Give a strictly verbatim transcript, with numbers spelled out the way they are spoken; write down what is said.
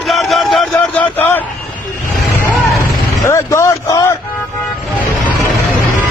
ধর ধর ধর ধর ধর ধর, এই ধর ধর।